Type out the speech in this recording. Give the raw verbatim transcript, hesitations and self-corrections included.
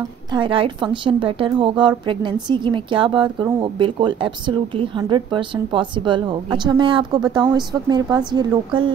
Thyroid function better होगा और pregnancy की मैं क्या बात करूँ, वो बिल्कुल absolutely hundred percent possible होगी। अच्छा, मैं आपको बताऊँ, इस वक्त मेरे पास ये लोकल।